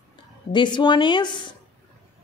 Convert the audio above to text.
This one is?